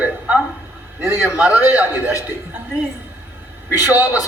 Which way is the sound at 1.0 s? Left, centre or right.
Right.